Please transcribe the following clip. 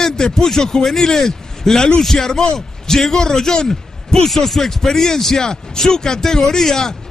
Puso juveniles, la luz se armó, llegó Rollón, puso su experiencia, su categoría.